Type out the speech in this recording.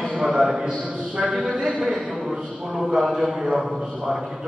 जिम्मेदारी भी। सोसाइटी में देख रहे हैं, जो स्कूलों, कॉलेजों में या मार्केटों।